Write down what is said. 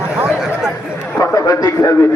কথা ঠিক না?